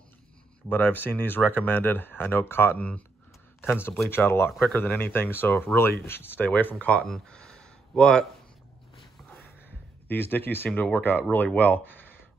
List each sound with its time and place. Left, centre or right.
0.7 s speech: left
7.2 s a sound: centre
10.0 s speech: left